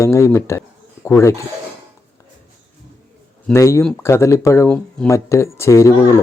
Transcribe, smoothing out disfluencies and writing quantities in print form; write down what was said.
തേങ്ങയുമിട്ട് കുഴയ്ക്കും. നെയ്യും കദളിപ്പഴവും മറ്റ് ചേരുവകളും.